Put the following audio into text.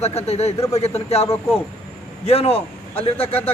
ಇದೆ, ಇದ್ರ ಬಗ್ಗೆ ತನಿಖೆ ಆಗಬೇಕು. ಏನು ಅಲ್ಲಿರ್ತಕ್ಕಂಥ.